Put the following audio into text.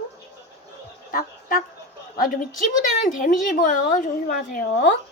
딱딱. 아, 저기 찌부되면 데미지 입어요. 조심하세요.